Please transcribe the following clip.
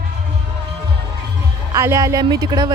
आल्या आल्या मी तिकडं.